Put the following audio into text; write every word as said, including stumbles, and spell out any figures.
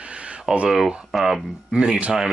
Although um, many times